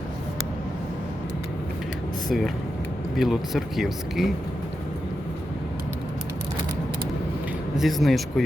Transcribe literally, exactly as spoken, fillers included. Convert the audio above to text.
Сир білоцерківський зі знижкою.